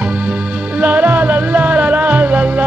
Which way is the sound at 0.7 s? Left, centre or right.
Right.